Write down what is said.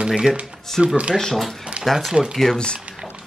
When they get superficial, that's what gives